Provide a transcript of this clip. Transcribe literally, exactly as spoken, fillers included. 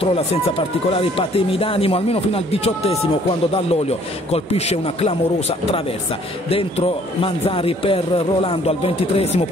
Senza particolari patemi d'animo, almeno fino al diciottesimo, quando Dall'Olio colpisce una clamorosa traversa. Dentro Manzari per Rolando al ventitreesimo.